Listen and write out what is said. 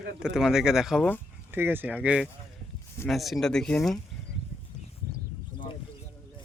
তো তোমাদেরকে দেখাবো, ঠিক আছে? আগে মেশিনটা দেখিয়ে নিই।